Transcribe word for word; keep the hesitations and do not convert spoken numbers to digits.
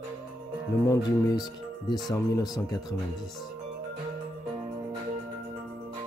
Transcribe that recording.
Le Monde du Musc, décembre mille neuf cent quatre-vingt-dix.